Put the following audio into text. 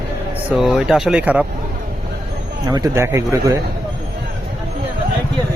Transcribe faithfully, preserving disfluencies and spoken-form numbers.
So এটা আসলেই খারাপ। আমি একটু দেখাই ঘুরে ঘুরে।